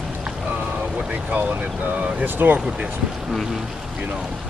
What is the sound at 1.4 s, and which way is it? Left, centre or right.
Speech, right.